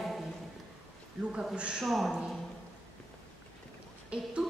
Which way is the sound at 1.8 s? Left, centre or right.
Centre.